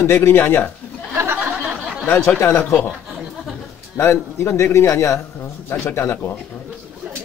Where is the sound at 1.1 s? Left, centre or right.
Right.